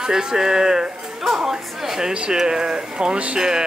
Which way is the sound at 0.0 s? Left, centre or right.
Centre.